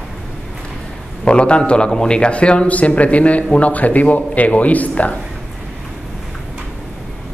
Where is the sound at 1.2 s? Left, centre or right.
Left.